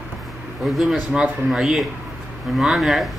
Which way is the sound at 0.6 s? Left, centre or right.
Centre.